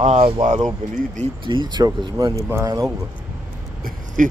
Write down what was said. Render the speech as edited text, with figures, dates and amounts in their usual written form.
Eyes wide open. These chokers run your mind over.